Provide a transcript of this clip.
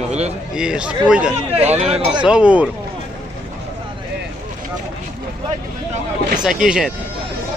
Beleza? Isso, cuida. Valeu, negão. Só o ouro. Esse aqui, gente.